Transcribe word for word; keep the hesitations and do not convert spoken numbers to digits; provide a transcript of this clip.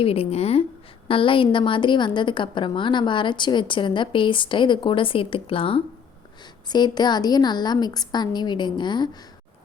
விடுங்க. நல்லா இந்த மாதிரி வந்ததுக்கப்புறமா நம்ம அரைச்சி வச்சுருந்த பேஸ்ட்டை இது கூட சேர்த்துக்கலாம். சேர்த்து அதையும் நல்லா மிக்ஸ் பண்ணி விடுங்க.